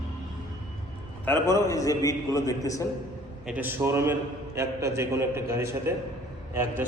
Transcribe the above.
তারপরেও এই যে বিটগুলো দেখতেছেন, এটা শোরুমের একটা যে কোনো একটা গাড়ির সাথে অ্যাডজাস্ট।